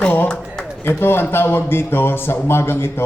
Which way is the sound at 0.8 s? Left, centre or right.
Left.